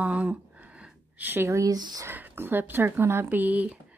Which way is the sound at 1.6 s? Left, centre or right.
Right.